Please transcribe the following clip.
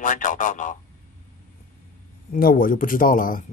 安找到呢？那我就不知道了。